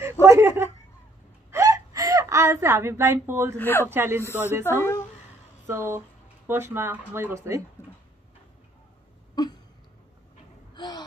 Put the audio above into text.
आज चाहिँ हामी blind fold makeup challenge गर्दैछौँ। सो फर्स्टमा मै गर्छु है।